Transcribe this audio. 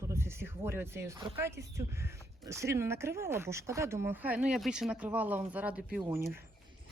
Тут усі всі хворі оцією строкатістю. Все рівно накривала, бо шкода, думаю, хай. Ну, я більше накривала он заради піонів.